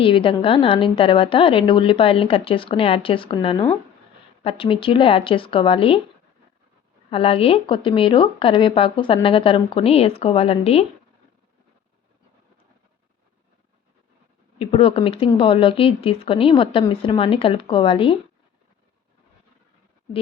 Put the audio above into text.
ఈ విధంగా నానిన తర్వాత 2 ఉల్లిపాయలని కట్ చేసుకుని యాడ్ చేసుకున్నాను. పచ్చిమిర్చీలు యాడ్ చేసుకోవాలి. అలాగే కొత్తిమీర, కరివేపాకు సన్నగా తరుముకొని వేసుకోవాలండి. ఇప్పుడు ఒక మిక్సింగ్ బౌల్లోకి తీసుకొని మొత్తం మిశ్రమాన్ని కలుపుకోవాలి.